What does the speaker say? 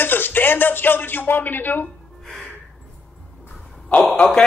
This a stand-up show that you want me to do? Oh, okay.